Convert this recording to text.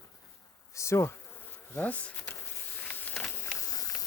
Все. Раз.